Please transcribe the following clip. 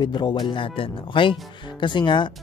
Withdrawal natin. Okay? Kasi nga,